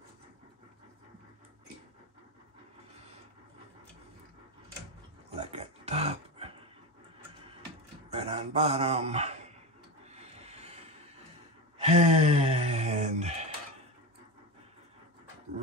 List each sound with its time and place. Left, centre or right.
5.3 s dog: centre
8.1 s speech: centre
10.1 s printer: centre
11.8 s a sound: right